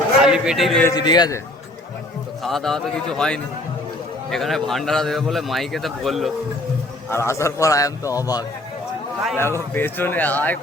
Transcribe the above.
খালি পেটেই রয়েছি, ঠিক আছে? তো খাওয়া দাওয়া তো কিছু হয়নি। এখানে ভান্ডারা দেবে বলে মাইকে তো বললো, আর আসার পর I am তো অবাক। দেখো পেছনে আয়।